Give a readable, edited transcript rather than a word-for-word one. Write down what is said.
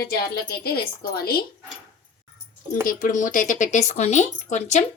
జార్లోకి అయితే వేసుకోవాలి. ఇంక ఇప్పుడు మూత అయితే పెట్టేసుకొని కొంచెం.